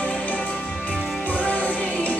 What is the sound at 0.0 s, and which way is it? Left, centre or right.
Music, left.